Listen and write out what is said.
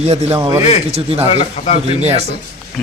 দিয়ে দিলাম আবার কিছুদিন আগে, ঋণে আছে।